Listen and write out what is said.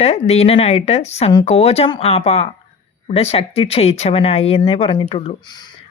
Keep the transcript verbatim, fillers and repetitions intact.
ദീനനായിട്ട് സങ്കോചം ആപാ, ഇവിടെ ശക്തി ക്ഷയിച്ചവനായി എന്നേ പറഞ്ഞിട്ടുള്ളൂ.